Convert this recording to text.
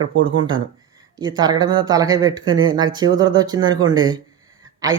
ఇక్కడ పడుకుంటాను. ఈ తరగడ మీద తలకాయ పెట్టుకుని నాకు చెవి దురద వచ్చిందనుకోండి.